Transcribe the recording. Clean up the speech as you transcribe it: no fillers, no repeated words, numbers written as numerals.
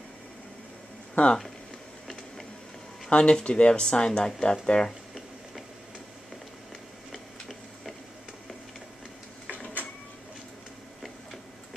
Huh. How nifty they have a sign like that there.